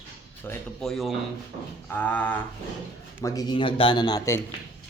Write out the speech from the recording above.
So ito po yung magiging hagdanan natin.